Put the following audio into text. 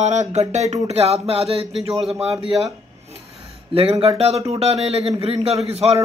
मारा, गड्ढा ही टूट के हाथ में आ जाए, इतनी जोर से मार दिया। लेकिन गड्ढा तो टूटा नहीं, लेकिन ग्रीन कलर की सॉलिड।